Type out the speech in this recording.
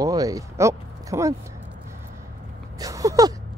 Boy. Oh, come on. Come on.